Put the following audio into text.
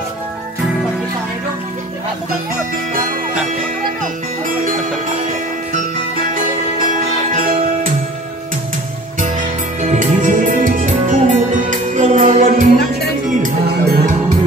Larawan mo.